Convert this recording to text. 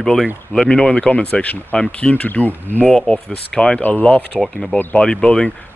Bodybuilding, let me know in the comment section. I'm keen to do more of this kind. I love talking about bodybuilding.